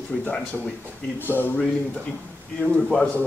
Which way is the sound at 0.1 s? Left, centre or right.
Centre.